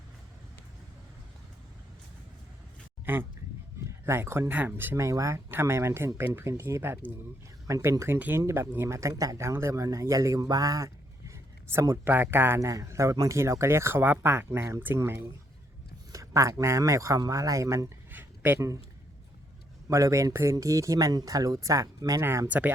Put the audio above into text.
อ่ะ หลายคนถามใช่ไหมว่าทำไมมันถึงเป็นพื้นที่แบบนี้ มันเป็นพื้นที่แบบนี้มาตั้งแต่ดั้งเดิมแล้วนะ อย่าลืมว่า สมุทรปราการน่ะ เราบางทีเราก็เรียกเขาว่าปากน้ำจริงไหม ปากน้ำหมายความว่าอะไร มันเป็น บริเวณพื้นที่ที่มันทะลุจากแม่น้ำจะไป